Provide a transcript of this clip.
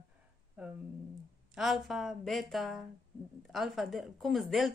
Alfa, beta, alfa, cum îs delta.